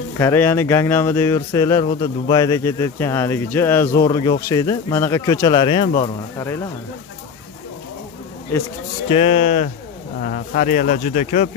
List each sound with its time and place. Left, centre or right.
0.2 s speech: centre
9.1 s speech: left